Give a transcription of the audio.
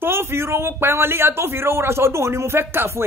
Tó fi rówó pẹran léyà, tó fi rówó raṣọ ọdún, òun ni mo fẹ́ kà fún ẹ.